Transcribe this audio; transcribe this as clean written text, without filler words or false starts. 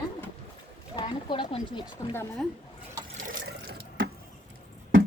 దానికి కూడా కొంచెం ఇచ్చుకుందాము.